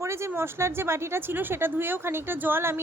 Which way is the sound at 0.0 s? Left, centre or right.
Right.